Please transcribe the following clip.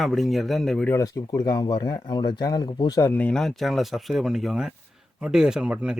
அப்படிங்கிறத இந்த வீடியோவில் ஸ்கிப் கொடுக்காம பாருங்கள். நம்மளோட சேனலுக்கு புதுசாக இருந்தீங்கன்னா சேனலை சப்ஸ்கிரைப் பண்ணிக்கோங்க. நோட்டிஃபிகேஷன் பட்டனை.